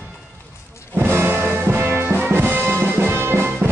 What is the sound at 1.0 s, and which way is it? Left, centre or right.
Music, right.